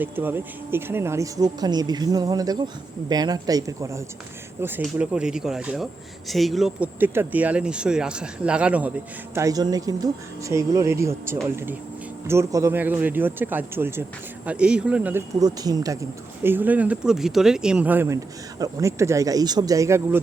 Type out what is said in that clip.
দেখতে পাবে এখানে নারী সুরক্ষা নিয়ে বিভিন্ন ধরনের দেখো ব্যানার টাইপের করা হয়েছে এবং সেইগুলোকেও রেডি করা হয়েছে। দেখো সেইগুলো প্রত্যেকটা দেয়ালে নিশ্চয়ই লাগানো হবে, তাই জন্যে কিন্তু সেইগুলো রেডি হচ্ছে অলরেডি, জোর কদমে একদম রেডি হচ্ছে, কাজ চলছে। আর এই হলো এনাদের পুরো থিমটা কিন্তু, এই হলো এনাদের পুরো ভিতরের এনভায়রনমেন্ট। আর অনেকটা জায়গা, এই সব জায়গাগুলো।